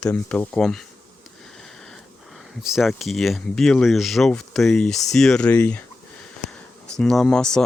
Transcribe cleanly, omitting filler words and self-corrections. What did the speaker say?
Тим пилком. Всякі є. Білий, жовтий, сірий. Основна маса.